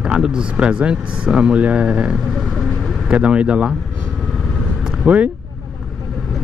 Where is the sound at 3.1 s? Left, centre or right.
Centre.